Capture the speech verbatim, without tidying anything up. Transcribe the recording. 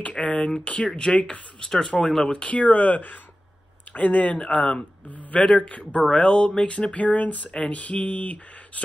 And Kira, Jake starts falling in love with Kira. And then um, Vedek Bareil makes an appearance, and he